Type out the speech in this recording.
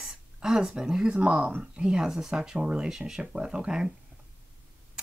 Husband, whose mom he has a sexual relationship with, okay?